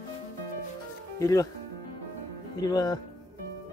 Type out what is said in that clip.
이리 와. 이리 와.